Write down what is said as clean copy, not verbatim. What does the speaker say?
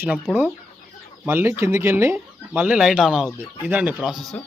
వచ్చినప్పుడు మళ్ళీ కిందికి వెళ్ళి మళ్ళీ లైట్ ఆన్ అవుద్ది. ఇదండి ప్రాసెస్.